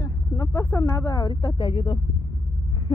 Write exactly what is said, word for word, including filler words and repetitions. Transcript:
No pasa nada, ahorita te ayudo.